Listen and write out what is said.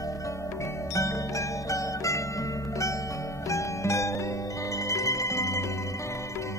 (no speech)